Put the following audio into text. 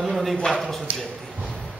Uno dei quattro soggetti.